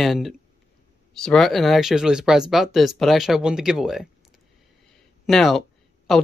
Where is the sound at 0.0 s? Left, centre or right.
Centre.